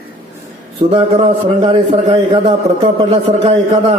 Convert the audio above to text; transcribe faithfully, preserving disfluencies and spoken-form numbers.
सुधाकरराव शृंगारेसारखा एखादा, प्रताप पाटलासारखा एखादा.